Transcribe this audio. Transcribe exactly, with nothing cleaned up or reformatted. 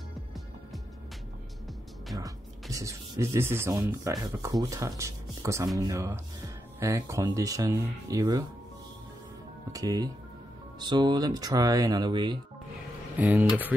Yeah, this is this, this is on like have a cool touch because I'm in a air conditioned area. Okay, so let me try another way. And the